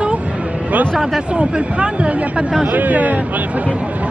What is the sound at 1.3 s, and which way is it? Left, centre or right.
Speech, right.